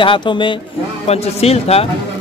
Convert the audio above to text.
हाथों में पंचशील था।